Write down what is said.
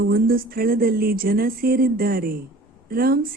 ಒಂದು ಸ್ಥಳದಲ್ಲಿ ಜನ ಸೇರಿದ್ದಾರೆ. ರಾಮ್.